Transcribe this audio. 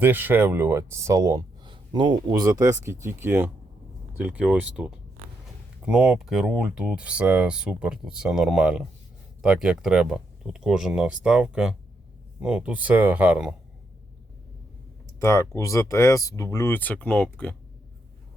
Здешевлювати салон. Ну, у ZS тільки ось тут. Кнопки, руль, тут все супер, тут все нормально. Так, як треба. Тут кожана вставка. Ну, тут все гарно. Так, у ZS дублюються кнопки.